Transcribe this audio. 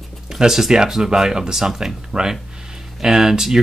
That's just the absolute value of the something, right? And you're